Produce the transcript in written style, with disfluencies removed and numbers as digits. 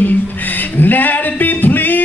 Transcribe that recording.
Let it be pleasing.